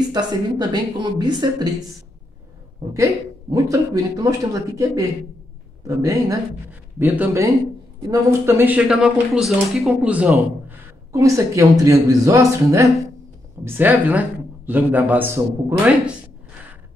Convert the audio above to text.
Está servindo também como bissetriz. Ok? Muito tranquilo. Então nós temos aqui que é B também, né? B também. E nós vamos também chegar numa conclusão. Que conclusão? Como isso aqui é um triângulo isósceles, né? Observe, né? Os ângulos da base são congruentes.